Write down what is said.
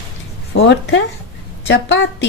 Fourth है चपाती।